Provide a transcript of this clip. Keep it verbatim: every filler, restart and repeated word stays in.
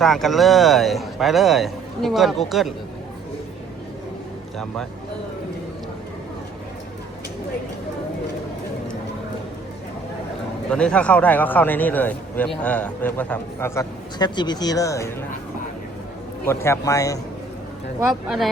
สร้างกันเลย ไปเลย Google Google จำไว้ ตัวนี้ถ้าเข้าได้ก็เข้าในนี้เลย เว็บเออเว็บก็ทำเอาก็ Chat G P T เลยนะกดแท็บใหม่ ว่าอะไร